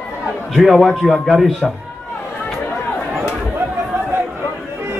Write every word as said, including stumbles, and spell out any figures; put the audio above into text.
Juu ya watu ya Garissa.